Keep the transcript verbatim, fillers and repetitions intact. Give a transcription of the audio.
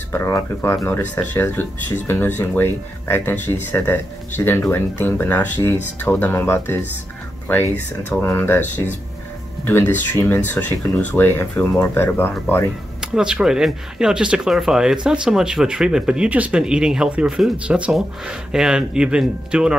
But a lot of people have noticed that she has she's been losing weight. Back then she said that she didn't do anything, but now she's told them about this place and told them that she's doing this treatment so she could lose weight and feel more better about her body. Well, that's great. And, you know, just to clarify, it's not so much of a treatment, but you've just been eating healthier foods. That's all. And you've been doing our